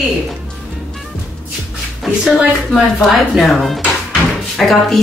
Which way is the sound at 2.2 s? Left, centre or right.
Centre.